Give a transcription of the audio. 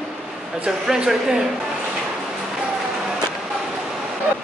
That's our friends right there.